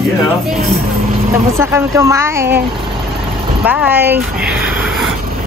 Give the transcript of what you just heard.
Tapos na kami kumain. Bye!